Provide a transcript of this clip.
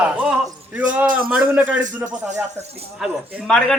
ఓహో. ఇగో మడుగున్న కాడి దున్నపోతా అదే అత్తది. అగో మడగ.